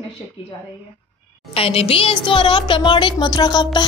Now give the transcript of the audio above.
सुनिश्चित की जा रही है। NABH द्वारा प्रमाणित मथुरा का।